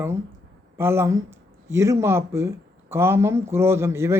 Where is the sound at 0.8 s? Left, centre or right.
Centre.